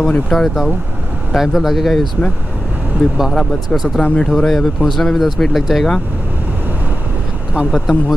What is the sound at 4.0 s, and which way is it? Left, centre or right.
Speech, centre.